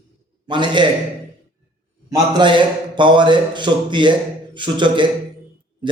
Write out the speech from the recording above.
মানে এক, মাত্রা এক, পাওয়ার এক, শক্তি এক, সূচক এক।